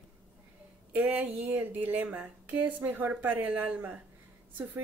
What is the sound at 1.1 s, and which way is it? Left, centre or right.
Speech, right.